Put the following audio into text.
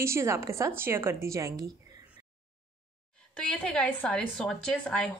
आपके साथ शेयर कर दी जाएंगी। तो ये थे गाइस सारे स्वॉचेस। आई